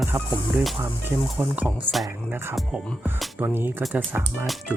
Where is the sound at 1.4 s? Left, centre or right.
Right.